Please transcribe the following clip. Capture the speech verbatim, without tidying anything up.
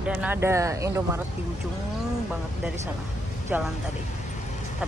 Dan ada Indomaret di ujung banget dari sana jalan tadi.